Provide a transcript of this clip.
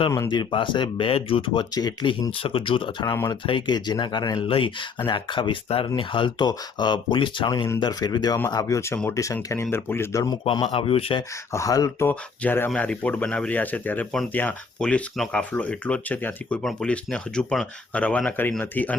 મંદિર પાસે બે જૂથ વચ્ચે એટલી હિંસક જૂથ અથડામણ થઈ કે જેના કારણે લઈ અને આખા વિસ્તારને હાલ તો પોલીસ છાવણીની અંદર ફેરવી દેવામાં આવ્યો છે. મોટી સંખ્યાની અંદર પોલીસ દળ મૂકવામાં આવ્યું છે. હાલ તો જ્યારે અમે આ રિપોર્ટ બનાવી રહ્યા છે ત્યારે પણ ત્યાં પોલીસનો કાફલો એટલો જ છે. ત્યાંથી કોઈ પણ પોલીસને હજુ પણ રવાના કરી નથી.